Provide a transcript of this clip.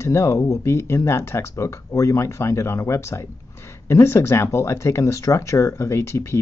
To know will be in that textbook, or you might find it on a website. In this example, I've taken the structure of ATP.